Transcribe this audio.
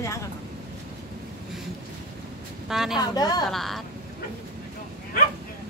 ຕາແນມເບິ່ງລົດຕະຫຼາດ.